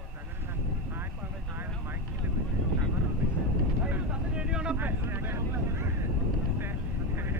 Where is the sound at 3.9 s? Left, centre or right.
Centre.